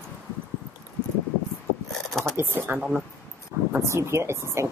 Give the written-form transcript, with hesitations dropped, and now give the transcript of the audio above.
Noch ein bisschen einfach noch. Man sieht hier, es ist ein